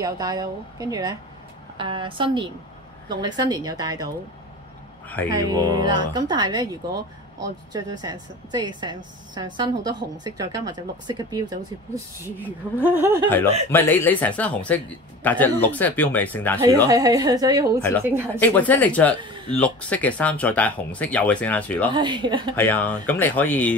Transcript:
又戴到，跟住咧新年農曆新年又戴到，係啦。咁但係咧，如果我着到即係成上身好多紅色，再加埋隻綠色嘅錶，就好似棵樹咁。係咯，唔係你成身紅色，但隻綠色嘅錶咪聖誕樹咯。係啊，所以好似聖誕樹。或者你着綠色嘅衫再戴紅色，又係聖誕樹咯。係啊。係啊，咁你可以。